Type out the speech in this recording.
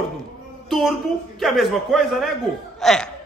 Turbo, que é a mesma coisa, né, Gu? É.